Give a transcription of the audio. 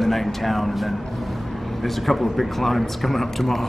The night in town, and then there's a couple of big climbs coming up tomorrow.